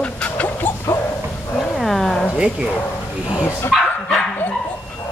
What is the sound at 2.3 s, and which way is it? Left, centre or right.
Speech, centre.